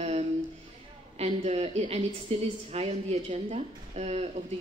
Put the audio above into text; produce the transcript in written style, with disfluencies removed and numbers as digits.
And it still is high on the agenda of the